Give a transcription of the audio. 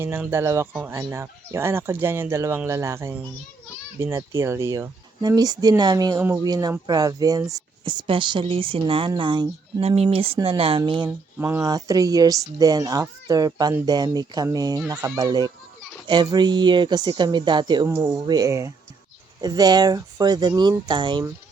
Ng dalawa kong anak. Yung anak ko dyan, yung dalawang lalaking binatilyo. Namiss din namin umuwi ng province, especially si nanay. Namimiss na namin. Mga 3 years din after pandemic kami nakabalik. Every year kasi kami dati umuwi eh. There, for the meantime,